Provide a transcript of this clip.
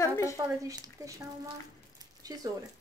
Ela fala, a gente tem que deixar uma tesoura.